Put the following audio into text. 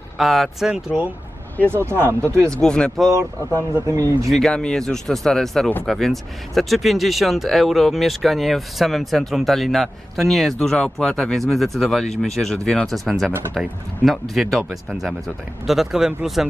A centrum jest o tam, to tu jest główny port, a tam za tymi dźwigami jest już to stara starówka, więc za 3,50 euro mieszkanie w samym centrum Tallina to nie jest duża opłata, więc my zdecydowaliśmy się, że dwie noce spędzamy tutaj. No, dwie doby spędzamy tutaj. Dodatkowym plusem